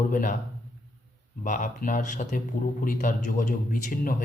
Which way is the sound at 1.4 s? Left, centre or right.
Left.